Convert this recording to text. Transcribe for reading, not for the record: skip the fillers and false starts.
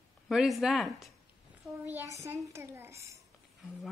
What is that? Fovea centralis.